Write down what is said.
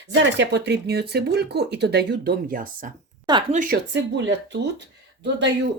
Зараз я потрібнюю цибульку і додаю до м'яса. Так, ну що, цибуля тут. Додаю.